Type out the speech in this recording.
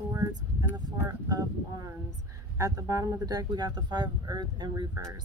Swords and the Four of Wands. At the bottom of the deck, we got the Five of Earth in reverse.